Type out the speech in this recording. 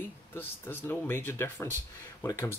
There's no major difference when it comes